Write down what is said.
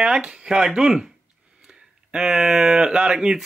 Ga ik doen. Laat ik niet.